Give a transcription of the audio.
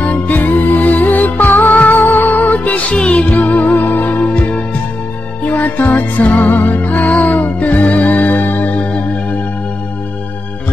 Từ bao的心路，我到走头的。